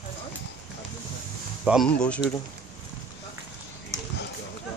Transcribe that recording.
Bambushytter.